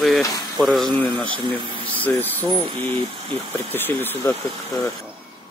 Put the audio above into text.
Поражены нашими ЗСУ, и их притащили сюда как.